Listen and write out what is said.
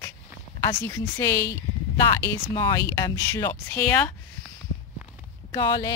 As you can see, that is my shallots here, garlic.